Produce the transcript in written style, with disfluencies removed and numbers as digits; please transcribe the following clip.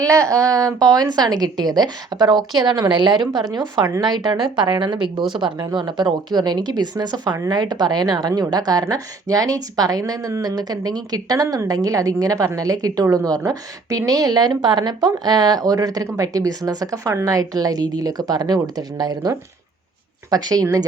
Points ആണ് കിട്ടിയത്. അപ്പോൾ റോക്കി അതാണ് പറഞ്ഞത്. എല്ലാവരും പറഞ്ഞു ഫണ്ണായിട്ടാണ് പറയണമെന്ന് ബിഗ് ബോസ് പറഞ്ഞതെന്ന് പറഞ്ഞപ്പോൾ റോക്കി പറഞ്ഞു എനിക്ക് ബിസിനസ് ഫണ്ണായിട്ട് പറയാൻ അറിഞ്ഞൂടാ, കാരണം ഞാൻ ഈ പറയുന്നതിൽ നിന്ന് നിങ്ങൾക്ക് എന്തെങ്കിലും കിട്ടണം എന്നുണ്ടെങ്കിൽ അതിങ്ങനെ പറഞ്ഞാലേ കിട്ടുള്ളൂ എന്ന് പറഞ്ഞു. പിന്നെ എല്ലാവരും പറഞ്ഞപ്പം ഓരോരുത്തർക്കും പറ്റിയ ബിസിനസ്സൊക്കെ ഫണ്ണായിട്ടുള്ള രീതിയിലൊക്കെ പറഞ്ഞു കൊടുത്തിട്ടുണ്ടായിരുന്നു. പക്ഷേ ഇന്ന്